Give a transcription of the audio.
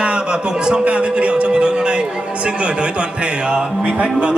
Và cùng song ca với cử điệu trong buổi tối hôm nay, xin gửi tới toàn thể quý khách và.